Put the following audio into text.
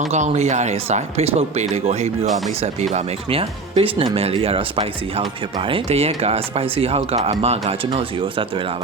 င်းကောင်းလေးရတဲ့ site Facebook page လေးကိုဟိမျိုးကမိတ်ဆက်ပေးပါမယ်ခင်ဗျာ။ Page နာမည်လေးကတော့ Spicy House ဖြစ်ပါတယ်တရက်က Spicy House ကအမကကျွန်တော်ဆီကိုဆက်သွယ်လာပါ။